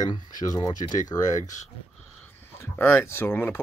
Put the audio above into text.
She doesn't want you to take her eggs. All right, so I'm going to put